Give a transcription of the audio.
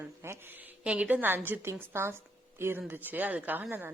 என்கிட்ட இந்த 5 திங்ஸ் தான் இருந்துச்சு. அதுக்காக நான்.